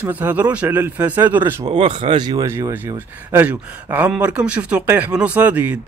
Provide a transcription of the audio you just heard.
ما تهضروش على الفساد والرشوه. واخا اجي واجي واجي واجي اجي، عمركم شفتوا قيح بن صديد؟